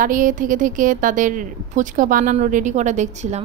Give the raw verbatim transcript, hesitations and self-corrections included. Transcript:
দাঁড়িয়ে থেকে থেকে তাদের ফুচকা বানানো রেডি করা দেখছিলাম।